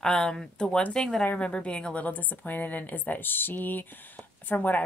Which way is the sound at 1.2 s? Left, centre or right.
Left.